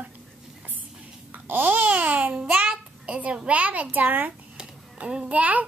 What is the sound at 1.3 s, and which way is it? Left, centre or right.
Babbling, right.